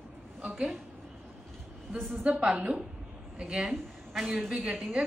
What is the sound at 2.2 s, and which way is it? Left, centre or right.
A woman's voice, right.